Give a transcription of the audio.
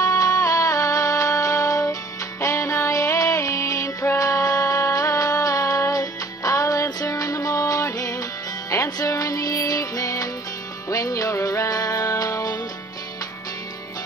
And I ain't proud. I'll answer in the morning, answer in the evening, when you're around.